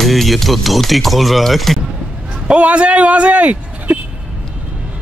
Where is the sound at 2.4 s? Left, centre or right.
Right.